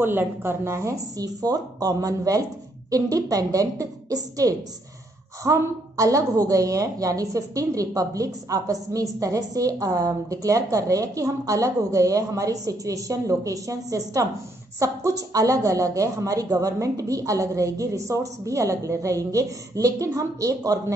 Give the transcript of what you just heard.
Learn करना है C for Commonwealth Independent States. हम अलग हो गए हैं, यानी 15 रिपब्लिक्स आपस में इस तरह से डिक्लेयर कर रहे हैं कि हम अलग हो गए हैं, हमारी situation, location, system सब कुछ अलग अलग है, हमारी गवर्नमेंट भी अलग रहेगी, रिसोर्स भी अलग रहेंगे, लेकिन हम एक।